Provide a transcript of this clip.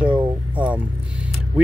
So we